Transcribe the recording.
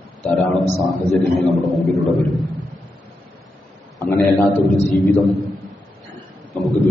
ധാരാളം സാഹചര്യങ്ങൾ നമ്മുടെ മുമ്പിലൂടെ വരും. അങ്ങനെയല്ലാത്തൊരു ജീവിതം നമുക്ക്.